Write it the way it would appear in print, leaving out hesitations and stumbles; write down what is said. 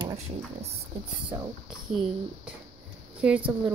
I'm gonna show you this. It's so cute. Here's a little